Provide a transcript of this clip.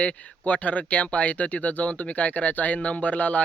कोठार कॅम्प आहे, तर तिथं जाऊन तुम्ही काय करायचं आहे, नंबरला.